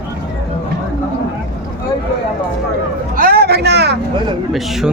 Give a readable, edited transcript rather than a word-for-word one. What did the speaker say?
বেশ।